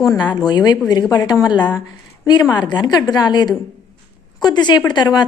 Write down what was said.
ఉన్న లోయవైపు విరిగిపడటం వల్ల వీరి మార్గానికి అడ్డు రాలేదు. కొద్దిసేపటి తరువాత.